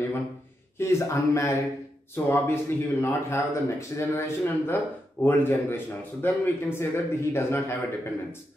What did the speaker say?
Anyone. He is unmarried, so obviously he will not have the next generation and the old generation also. Then we can say that he does not have a dependence.